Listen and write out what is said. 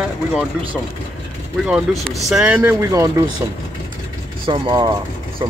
We're gonna do some sanding. We're gonna do some